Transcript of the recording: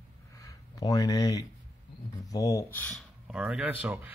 0.8 volts. All right, guys, so